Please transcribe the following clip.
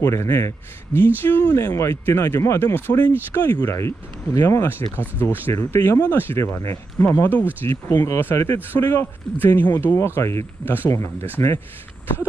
これね、20年は行ってないけど、まあでもそれに近いぐらい、この山梨で活動してる。で、山梨ではね、まあ窓口一本化がされて、それが全日本同和会だそうなんですね。た